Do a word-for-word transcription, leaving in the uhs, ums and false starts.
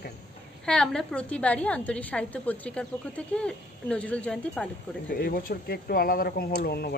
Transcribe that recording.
হ্যাঁ, আমরা প্রতিবারই আন্তরিক সাহিত্য পত্রিকার পক্ষ থেকে নজরুল জয়ন্তী পালন করে থাকি। এই বছর কি একটু আলাদা রকম হলো অন্য?